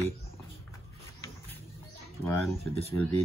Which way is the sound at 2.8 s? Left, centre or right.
Centre.